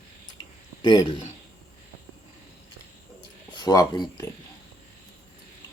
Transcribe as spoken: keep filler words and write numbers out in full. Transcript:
তেল, সয়াবিন তেল।